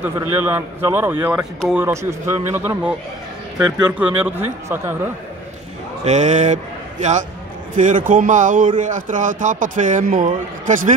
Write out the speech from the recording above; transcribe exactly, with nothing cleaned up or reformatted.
Fyrir lélegan þjálfara og ég var ekki góður á síðustu tveimur mínútunum og þeir björguðu mér út úr því, þakka þeim fyrir það. Eh, já, þið eruð að koma úr eftir að hafa tapað tveim og hvers.